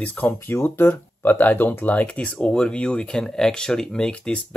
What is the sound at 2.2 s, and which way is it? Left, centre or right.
Speech, centre.